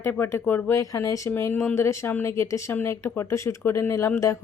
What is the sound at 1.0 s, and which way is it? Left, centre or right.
Speech, left.